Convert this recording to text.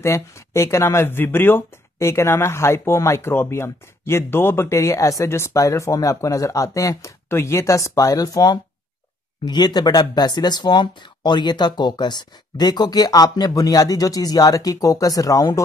हैं, एक का नाम है विब्रियो, एक का नाम है हाइपोमाइक्रोबियम। ये दो बैक्टीरिया ऐसे जो स्पाइरल फॉर्म में आपको नजर आते हैं। तो ये था स्पाइरल फॉर्म, ये था बेटा बेसिलस फॉर्म और ये था कोकस। देखो कि आपने बुनियादी जो चीज याद रखी, कोकस राउंड।